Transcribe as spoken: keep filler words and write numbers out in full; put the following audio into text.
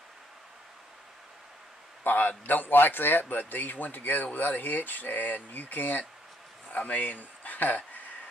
I don't like that, but these went together without a hitch, and you can't, I mean,